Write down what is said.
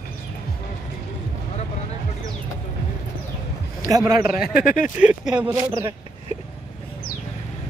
Camera डर है, camera डर है।